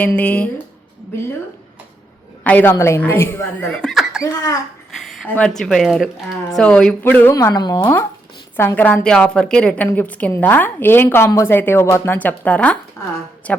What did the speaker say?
అయింది? బిల్లు. 500 అయింది. 500. మర్చిపోయారు. సో ఇప్పుడు మనము సంక్రాంతి ఆఫర్కి రిటర్న్ గిఫ్ట్స్ కింద ఏం కాంబోస్ అయితే ఇవ్వబోతున్నాం చెప్తారా?